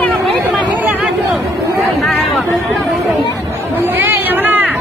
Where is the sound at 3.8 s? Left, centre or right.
Right.